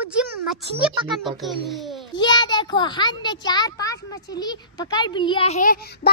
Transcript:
जी मछली पकड़ने के लिए। ये देखो हमने 4-5 मछली पकड़ भी लिया है।